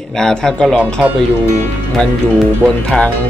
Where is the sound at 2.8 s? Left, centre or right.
Centre.